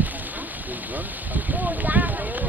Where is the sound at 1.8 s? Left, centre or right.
Right.